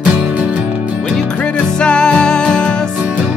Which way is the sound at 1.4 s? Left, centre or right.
Centre.